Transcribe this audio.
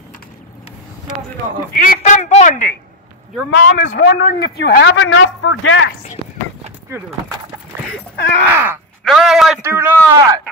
Ethan Bundy, your mom is wondering if you have enough for gas. No, I do not.